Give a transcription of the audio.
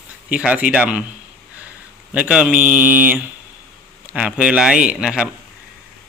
สีขาวสีดำ แล้วก็มี เพอร์ไลท์นะครับ